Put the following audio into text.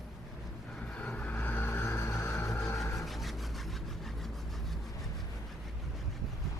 (no speech)